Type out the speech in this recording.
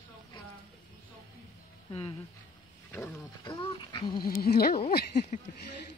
No.